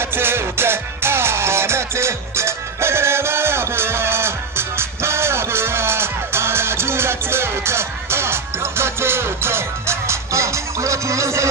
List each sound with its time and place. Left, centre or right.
0.0 s music: right